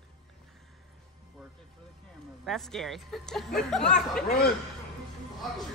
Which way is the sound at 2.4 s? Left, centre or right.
Centre.